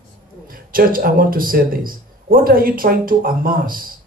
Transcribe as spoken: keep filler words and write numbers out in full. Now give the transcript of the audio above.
Church, I want to say this. What are you trying to amass?